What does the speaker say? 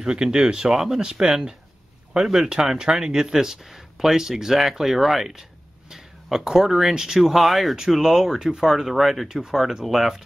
We can do. So I'm going to spend quite a bit of time trying to get this placed exactly right. A quarter inch too high or too low or too far to the right or too far to the left.